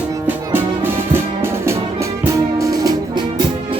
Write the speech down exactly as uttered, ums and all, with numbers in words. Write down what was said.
(no speech)